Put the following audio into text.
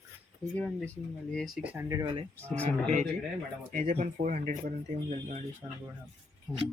हे जे पण बेसिंगवाले, हे 600वाले. 600. याचे पण 400पर्यंत येऊन जाईल तुम्हाला डिस्काउंट करून.